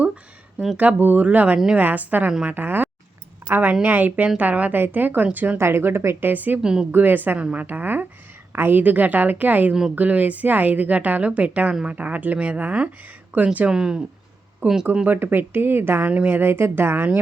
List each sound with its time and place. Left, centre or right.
0.8 s a woman's voice: right
1.5 s speech: centre
1.8 s a woman's voice: right
3.4 s a sound: right
3.8 s a woman's voice: right
5.5 s speech: right
6.1 s a woman's voice: right
6.6 s speech: centre
6.9 s a woman's voice: right
8.8 s a woman's voice: right
13.7 s speech: centre
14.6 s a woman's voice: right
16.0 s a woman's voice: right
16.4 s speech: right